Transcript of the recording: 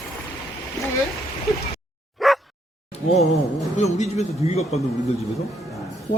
그냥 우리 집에서 되게 가까운데, 우리들 집에서?